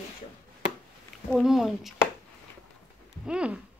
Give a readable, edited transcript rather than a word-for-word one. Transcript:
Oyun oyuncu.